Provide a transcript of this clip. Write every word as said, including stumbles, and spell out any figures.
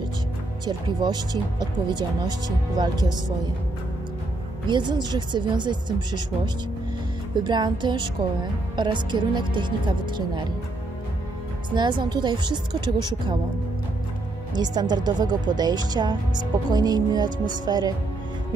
Cierpliwości, odpowiedzialności, walki o swoje. Wiedząc, że chcę wiązać z tym przyszłość, wybrałam tę szkołę oraz kierunek technika weterynarii. Znalazłam tutaj wszystko, czego szukałam. Niestandardowego podejścia, spokojnej i miłej atmosfery.